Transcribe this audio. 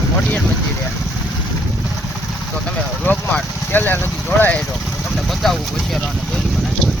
ખોડિયાર મંદિરે. તો તમે વ્લોગમાં છેલ્લે લગી જોડાય રહો, હું તમને બતાવું વછેરો અને દોરીમાં નાખવાનું.